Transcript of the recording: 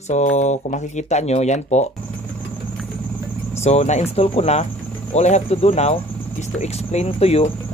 So kung makikita nyo, yan po. So na-install ko na. All I have to do now is to explain to you.